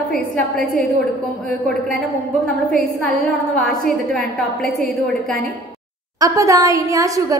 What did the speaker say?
ഫേസിൽ അപ്ലൈ ചെയ്ത് കൊടുക്കുന്നതിന് മുമ്പും നമ്മൾ ഫേസ് നല്ലോണം വാഷ് ചെയ്തിട്ട് വേണം കേട്ടോ അപ്ലൈ ചെയ്ത് കൊടുക്കാൻ. അപ്പോൾ ദാ ഇനി ആ ഷുഗർ